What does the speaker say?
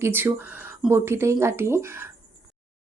কিছু বটিতেই কাটি।